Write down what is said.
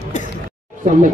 सामना.